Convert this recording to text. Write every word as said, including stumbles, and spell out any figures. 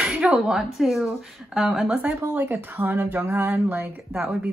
I don't want to, um, unless I pull like a ton of Jeonghan, like that would be